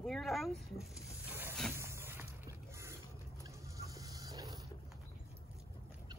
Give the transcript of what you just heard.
Weirdos.